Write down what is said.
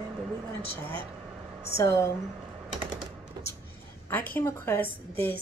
But we're gonna chat. So I came across this.